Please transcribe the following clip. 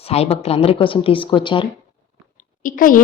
సాయి భక్తులందరి కోసం తీసుకొచ్చారు. ఇక.